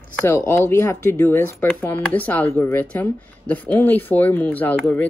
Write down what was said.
So all we have to do is perform this algorithm, the only 4 moves algorithm.